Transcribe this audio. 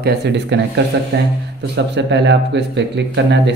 कैसे डिस्कनेक्ट कर सकते हैं। तो सबसे पहले आपको इस पर क्लिक करना है।